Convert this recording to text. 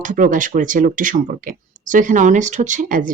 প্রকাশ করেছে লোকটি সম্পর্কে। সো এখানে অনেস্ট হচ্ছে।